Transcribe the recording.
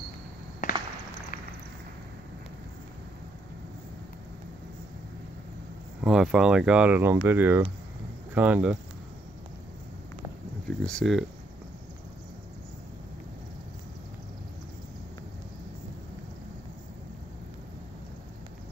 Well, I finally got it on video, kinda, if you can see it.